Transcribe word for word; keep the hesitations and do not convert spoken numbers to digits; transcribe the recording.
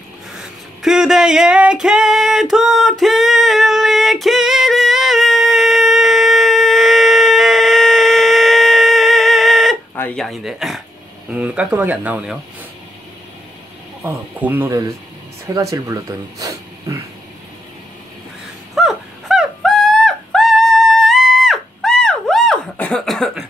그대에게도 들리기를. 아, 이게 아닌데. 오늘 깔끔하게 안 나오네요. 아, 고음 노래를 세 가지를 불렀더니.